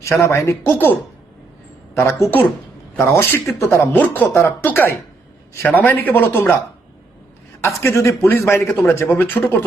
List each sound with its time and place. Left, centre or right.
0.0 s speech: left
2.0 s speech: left
3.9 s speech: left
4.3 s speech: left
4.6 s speech: left
7.6 s speech: left